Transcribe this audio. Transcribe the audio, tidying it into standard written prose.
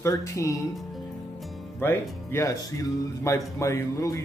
13, right? Yes, my little